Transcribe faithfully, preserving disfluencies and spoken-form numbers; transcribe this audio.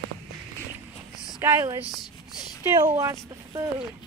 Skylar still wants the food.